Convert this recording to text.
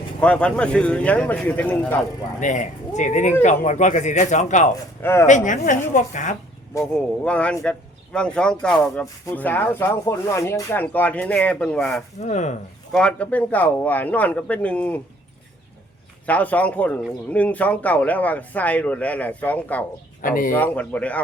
คอยพันมาซื้อหยังมาซื้อแต่19ว่า แน่ซื้อได้19งวดก่อนก็ซื้อได้29 เออ เป็นหยังล่ะคือบ่กลับ บ่ฮู้ว่างหันกับว่าง29กับผู้สาวสองคนนอนเฮียงกันกอดให้แน่เพิ่นว่า เออ กอดก็เป็นเก่าว่านอนก็เป็นหนึ่งสาวสองคน129แล้วว่าใส่รถแล้วแหละ29 อันนี้ 92เพิ่นบ่ได้เอา